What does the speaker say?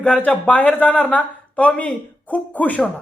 घराच्या बाहेर जाणार ना, तेव्हा मी खूप खुश होणार.